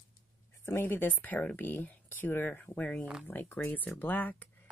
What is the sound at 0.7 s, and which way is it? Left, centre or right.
Speech, left.